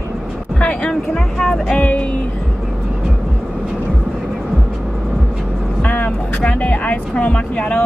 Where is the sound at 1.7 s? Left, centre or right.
Left.